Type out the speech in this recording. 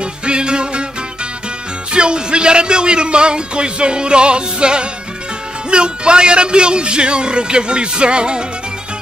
Filho. Seu filho era meu irmão, coisa horrorosa. Meu pai era meu genro, que aflição.